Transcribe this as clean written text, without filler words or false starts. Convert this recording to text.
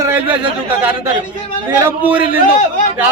Railway station കാരണം എന്താ, നിലമ്പൂരിൽ നിന്നും.